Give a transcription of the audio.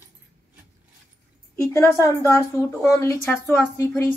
इतना शानदार suit only 680 free.